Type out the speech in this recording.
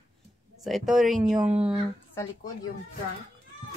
So, ito rin yung sa likod, yung trunk.